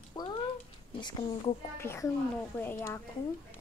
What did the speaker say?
Днеска ми го купиха, много е яко.